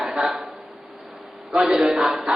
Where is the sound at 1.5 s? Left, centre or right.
Centre.